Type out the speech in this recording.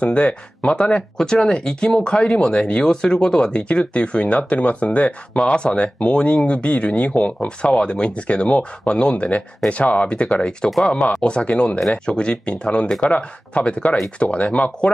んで、またね、こちらね、行きも帰りもね、利用することができるっていう風になっておりますんで、まあ朝ね、モーニングビール2本、サワーでもいいんですけれども、まあ飲んでね、シャワー浴びてから行くとか、まあお酒飲んでね、食事一品頼んでから食べてから行くとかね、まあここら